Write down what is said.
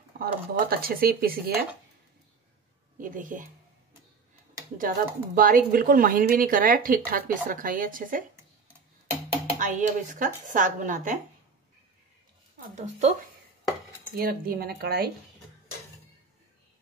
और बहुत अच्छे से ही पिस गया है। ये देखिए, ज़्यादा बारीक बिल्कुल महीन भी नहीं करा है, ठीक ठाक पीस रखा है अच्छे से। आइए अब इसका साग बनाते हैं। अब दोस्तों ये रख दी मैंने कढ़ाई।